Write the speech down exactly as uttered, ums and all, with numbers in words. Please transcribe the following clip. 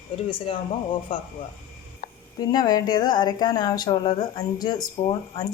ഒരു വിസിലാകുമ്പോൾ ഓഫാക്കുക. പിന്നെ വേണ്ടിയത് അരയ്ക്കാൻ ആവശ്യമുള്ളത് അഞ്ച് സ്പൂൺ അഞ്ച്.